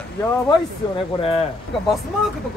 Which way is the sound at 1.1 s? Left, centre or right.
Centre.